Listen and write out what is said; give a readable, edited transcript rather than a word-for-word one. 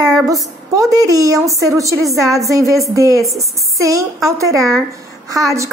Verbos poderiam ser utilizados em vez desses, sem alterar radicalmente.